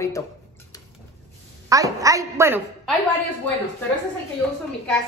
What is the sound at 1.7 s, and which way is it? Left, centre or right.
A woman's voice, centre.